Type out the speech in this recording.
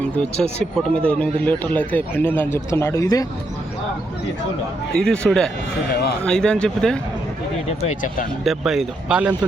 ఇది వచ్చేసి పూట మీద 8 లీటర్లు అయితే పిండిందని చెప్తున్నాడు. ఇది సూడే. ఇదేని చెప్తే? ఇది 75 చెప్తాను. 75. పాలు ఎంత?